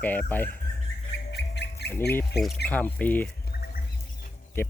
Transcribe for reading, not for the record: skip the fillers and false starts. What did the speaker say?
ก่ไป อันนี้ปลูกข้ามปี เก็บ